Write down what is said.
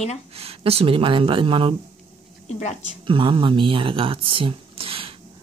Adesso mi rimane in mano il braccio. Mamma mia, ragazzi.